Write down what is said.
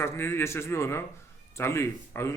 चाचणी यशस्वी होणं चालू आहे अजून.